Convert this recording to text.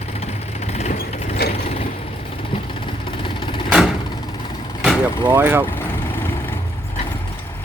เรียบร้อยครับ